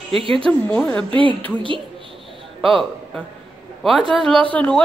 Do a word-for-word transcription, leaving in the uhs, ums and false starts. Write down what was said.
You get some more a big Twinkie? Oh, uh, what is lost?